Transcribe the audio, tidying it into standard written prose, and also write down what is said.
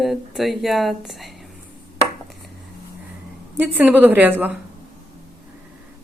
То я це. Ні, це не буду грязла.